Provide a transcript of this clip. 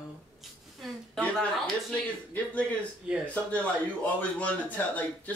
Don't lie. Give niggas something like you always wanted to tell, like just.